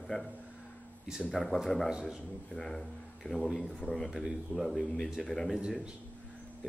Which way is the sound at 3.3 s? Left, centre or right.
Left.